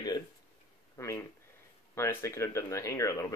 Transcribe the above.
Good. I mean, minus they could have done the hanger a little bit.